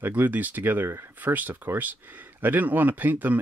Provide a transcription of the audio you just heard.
I glued these together first, of course. I didn't want to paint them